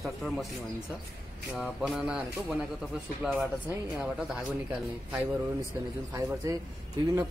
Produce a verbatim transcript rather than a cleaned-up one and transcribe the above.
एक्सट्र्याक्टर machine भनिन्छ। Banana भनेको बनाएको तपाईँको सुप्लाबाट चाहिँ यहाँबाट धागो निकाल्ने, फाइबरहरू निस्कने, जुन फाइबर चाहिँ विभिन्न।